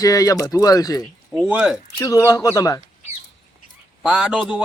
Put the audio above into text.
છે અહીંયા બધું હાલ છે. ઓવે. શું જોવા શકો તમારે? પાડો જોવા.